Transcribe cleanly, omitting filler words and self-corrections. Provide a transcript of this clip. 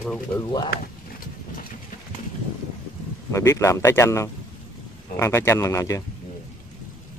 Luôn bự quá. Mày biết làm tái chanh không? Ăn tái chanh lần nào chưa?